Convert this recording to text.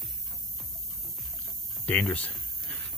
Dangerous.